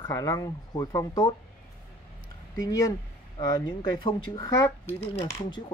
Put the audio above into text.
Khả năng hồi phong tốt. Tuy nhiên, những cái phông chữ khác, ví dụ như là phông chữ của